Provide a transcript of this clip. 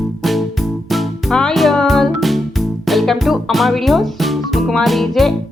Hi all, welcome to Amma videos. Kusumakumari is a.